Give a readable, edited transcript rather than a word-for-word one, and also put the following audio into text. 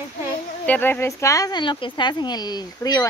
Te refrescas en lo que estás en el río.